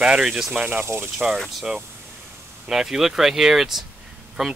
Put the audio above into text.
Battery just might not hold a charge. So now if you look right here, it's from